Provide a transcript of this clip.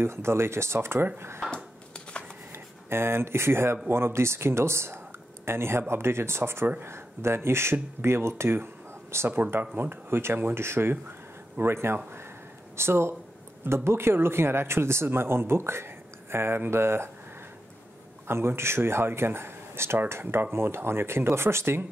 The latest software. And if you have one of these Kindles and you have updated software, then you should be able to support dark mode, which I'm going to show you right now. So the book you're looking at, actually this is my own book, and I'm going to show you how you can start dark mode on your Kindle. The first thing